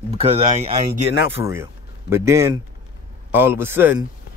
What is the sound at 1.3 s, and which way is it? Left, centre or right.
A man's voice, centre.